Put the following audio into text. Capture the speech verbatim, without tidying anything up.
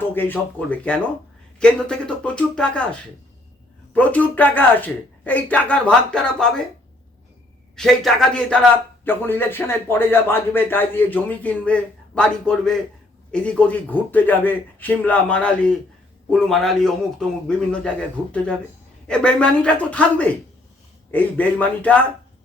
এইসব করবে। কেন? কেন্দ্র থেকে তো প্রচুর টাকা আসে, প্রচুর টাকা আসে, এই টাকার ভাগ তারা পাবে। সেই টাকা দিয়ে তারা যখন ইলেকশনের পরে যা বাঁচবে তাই দিয়ে জমি কিনবে, বাড়ি করবে, এদিক ওদিক ঘুরতে যাবে, সিমলা, মানালি, কুলু মানালি, অমুক তমুক বিভিন্ন জায়গায় ঘুরতে যাবে। এ বেইমানিটা তো থাকবেই। এই বেইমানিটা।